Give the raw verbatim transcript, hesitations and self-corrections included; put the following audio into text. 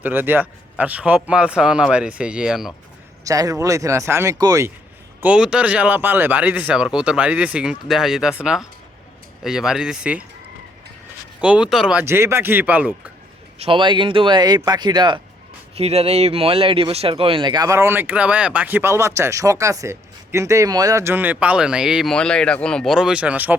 তোরা দিয়া আর সব মাল সামানা বাইরেছে। এই যে এনো চায়ের বলেইছে না, আমি কই কৌতর জ্বালা পালে বাড়ি দিছে, আবার কৌতর বাড়ি দিছি কিন্তু দেখা যেতেছে না। এই যে বাড়ি দিছি। কবুতর বা যেই পাখি পালুক সবাই কিন্তু ভাই এই পাখিটা খিটার এই ময়লা এডি পরিষ্কার করেন লাগে। আবার অনেকরা ভাই পাখি পালবার চায়, শখ আছে, কিন্তু এই ময়লার জন্য পালে না। এই ময়লা এটা কোনো বড় বিষয় না, সব।